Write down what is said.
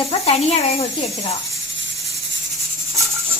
இப்போ தனியாக வேக வச்சு எடுத்துக்கலாம்.